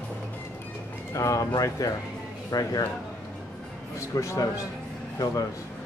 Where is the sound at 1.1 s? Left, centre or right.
Left.